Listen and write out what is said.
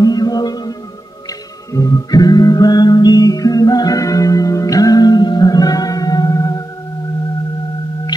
を僕は憎まないさ。